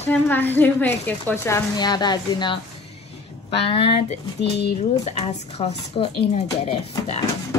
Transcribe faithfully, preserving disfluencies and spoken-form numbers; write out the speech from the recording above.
معلومه که خوشم میاد از اینا. بعد دیروز از Costco اینو گرفتم.